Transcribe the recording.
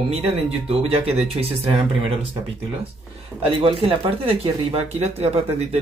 Miren en YouTube, ya que de hecho ahí se estrenan primero los capítulos. Al igual que en la parte de aquí arriba, aquí lo tapa tantito.